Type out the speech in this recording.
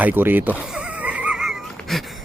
Ko rito.